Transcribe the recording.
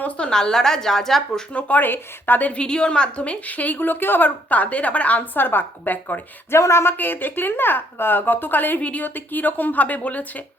সমস্ত নাল্লারা যা যা প্রশ্ন করে তাদের ভিডিওর মাধ্যমে, সেইগুলোকেও আবার তাদের আবার আনসার ব্যাক করে। যেমন আমাকে দেখলেন না গতকালের ভিডিওতে কী রকমভাবে বলেছে।